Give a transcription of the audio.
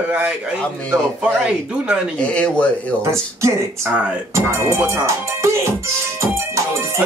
Like, I mean, the fuck, I ain't do nothing to you. It was. Let's get it. All right, one more time. Bitch.